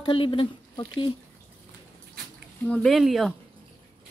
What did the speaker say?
Outra ali branca aqui. Uma bem ali, ó.